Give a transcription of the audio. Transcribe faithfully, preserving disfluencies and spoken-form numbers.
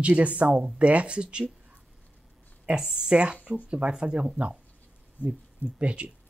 Direção ao déficit, é certo que vai fazer. Não, me, me perdi.